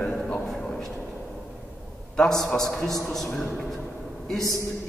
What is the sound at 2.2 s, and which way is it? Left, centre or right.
A man's voice, centre.